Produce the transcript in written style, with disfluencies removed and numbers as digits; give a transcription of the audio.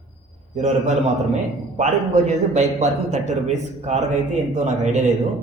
20 రూపాయలు మాత్రమే. పార్కింగ్ వచ్చేసి bike parking 30 rupees. కార్కి అయితే ఎంతో నాకు ఐడియా లేదు.